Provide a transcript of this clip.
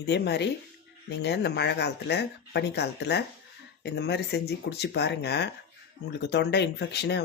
இதே மாதிரி நீங்கள் இந்த மழை காலத்தில், பனிக்காலத்தில் இந்த மாதிரி செஞ்சு குடிச்சு பாருங்கள். உங்களுக்கு தொண்டை இன்ஃபெக்ஷனே.